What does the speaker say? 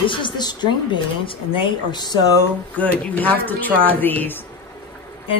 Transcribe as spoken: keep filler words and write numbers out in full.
This is the string beans, and they are so good. You have to try these. And